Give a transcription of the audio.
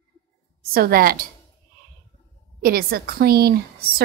so that it is a clean